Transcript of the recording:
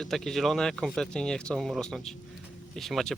Takie zielone kompletnie nie chcą rosnąć. Jeśli macie